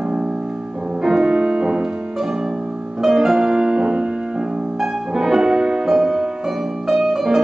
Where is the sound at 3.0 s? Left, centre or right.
Centre.